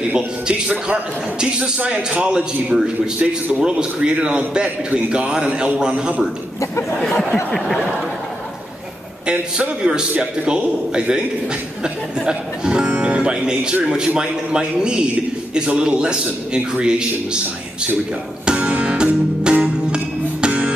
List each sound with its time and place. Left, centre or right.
0.1 s a man's voice: right
7.1 s a sound: centre
7.6 s speech: centre
9.2 s a man's voice: right
18.4 s music: right